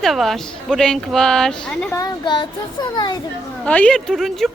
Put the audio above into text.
De var. Bu renk var. Anne, ben Galatasaraylı mı? Hayır, turuncu.